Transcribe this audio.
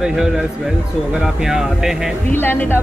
Here as well. So अगर आप यहाँ आते हैं, We landed up.